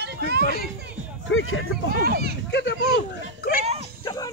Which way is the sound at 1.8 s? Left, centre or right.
Right.